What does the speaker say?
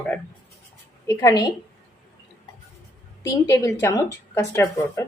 এখানে 3 টেবিল চামচ custard powder.